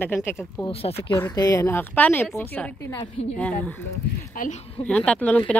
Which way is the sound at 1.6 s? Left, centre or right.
Left.